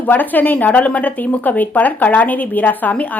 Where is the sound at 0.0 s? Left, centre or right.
Left.